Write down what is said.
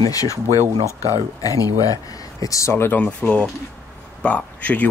This just will not go anywhere. It's solid on the floor. But should you